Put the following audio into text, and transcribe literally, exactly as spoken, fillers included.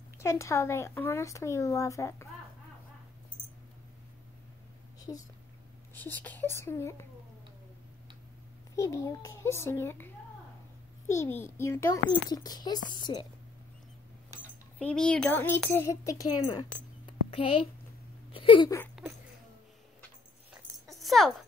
Can tell they honestly love it. She's, she's kissing it. Phoebe, you're kissing it. Phoebe, you don't need to kiss it. Phoebe, you don't need to hit the camera, okay? So,